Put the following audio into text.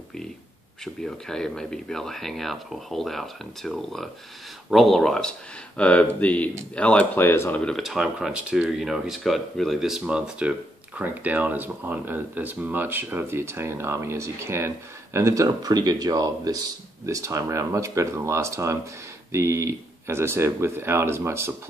Should be okay, and maybe be able to hang out or hold out until Rommel arrives. The Allied player's on a bit of a time crunch too. You know, he's got really this month to crank down as much of the Italian army as he can, and they've done a pretty good job this time round, much better than last time. As I said, without as much supply.